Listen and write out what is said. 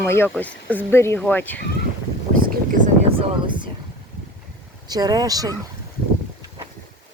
Якось зберігати. Ось скільки зав'язалося черешень.